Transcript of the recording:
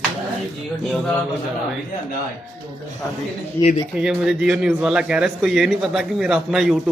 तो अब हम लोग जा रहे हैं। हाँ जी, ये देखेंगे, मुझे जियो न्यूज़ वाला कह रहा है, इसको ये नहीं पता कि मेरा अपना यूट्यूब।